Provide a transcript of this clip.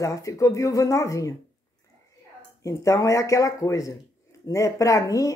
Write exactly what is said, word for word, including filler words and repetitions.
Ficou viúva novinha. Então é aquela coisa, né? Para mim,